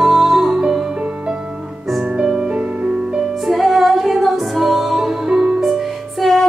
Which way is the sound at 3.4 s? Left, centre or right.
Centre.